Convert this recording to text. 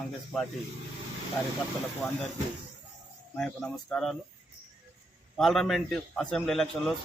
Congress party కార్యకర్తలకు అందరికీ నా యొక్క నమస్కారాలు. పార్లమెంట్ అసెంబ్లీ ఎలక్షన్లో.